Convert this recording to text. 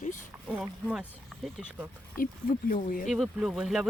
О, Мась, видишь как? І випльовує. И выплевывай, гля.